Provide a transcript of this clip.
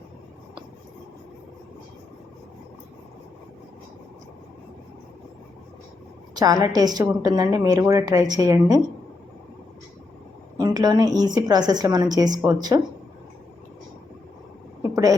చాలా టేస్ట్గా ఉంటుందండి, మీరు కూడా ట్రై చేయండి. ఇంట్లోనే ఈజీ ప్రాసెస్లో మనం చేసుకోవచ్చు. ఇప్పుడు.